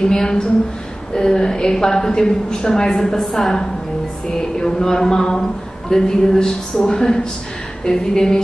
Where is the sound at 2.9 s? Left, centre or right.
Centre.